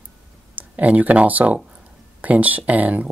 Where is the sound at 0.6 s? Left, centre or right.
Right.